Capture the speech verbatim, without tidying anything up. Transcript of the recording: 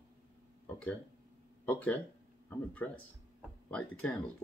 Okay. Okay. I'm impressed. Light the candles.